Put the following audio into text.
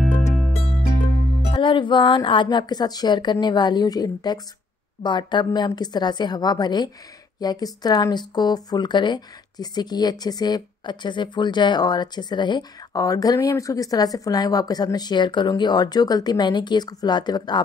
Hello everyone, आज मैं आपके साथ शेयर करने वाली हूँ जो इंटेक्स बाथटब में हम किस तरह से हवा भरें या किस तरह हम इसको फुल करें जिससे कि ये अच्छे से फूल जाए और अच्छे से रहे। और घर में ही हम इसको किस तरह से फुलाएं वो आपके साथ मैं शेयर करूंगी। और जो गलती मैंने की है इसको फुलाते वक्त आप।